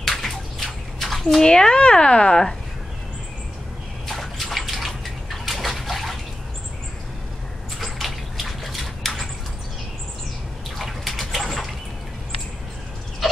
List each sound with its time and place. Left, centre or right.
0.2 s bathtub: centre
1.4 s speech: centre
4.1 s bathtub: centre
7.8 s rodents: centre
10.8 s a sound: centre
13.2 s fowl: centre